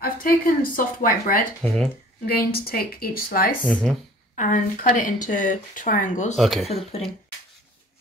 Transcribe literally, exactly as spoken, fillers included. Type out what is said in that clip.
I've taken soft white bread. Mm-hmm. I'm going to take each slice Mm-hmm. and cut it into triangles Okay. for the pudding.